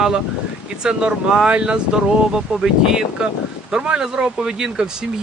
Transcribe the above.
І це нормальна, здорова поведінка. Нормальна, здорова поведінка в сім'ї.